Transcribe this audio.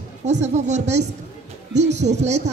O să vă vorbesc din suflet.